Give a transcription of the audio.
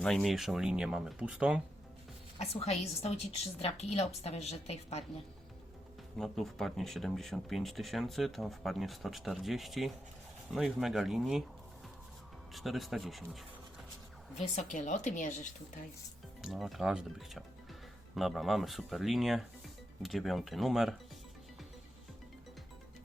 Najmniejszą linię mamy pustą. A słuchaj, zostały Ci trzy zdrapki. Ile obstawiasz, że tutaj wpadnie? No tu wpadnie 75 tysięcy, tam wpadnie 140, no i w megalinii 410. Wysokie loty mierzysz tutaj. No każdy by chciał. Dobra, mamy super linię, dziewiąty numer.